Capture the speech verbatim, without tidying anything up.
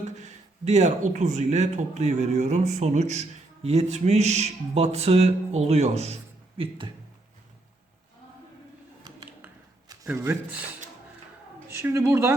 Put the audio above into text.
Diğer otuz ile toplayıveriyorum. Sonuç yetmiş batı oluyor. Bitti. Evet. Şimdi burada